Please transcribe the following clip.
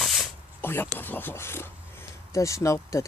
Oh ja, der Schnatter.